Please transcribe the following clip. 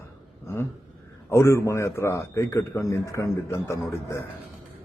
ಅವ್ರಿವ್ರ ಮನೆ ಹತ್ರ ಕೈ ಕಟ್ಕೊಂಡು ನಿಂತ್ಕೊಂಡಿದ್ದಂತ ನೋಡಿದ್ದೆ.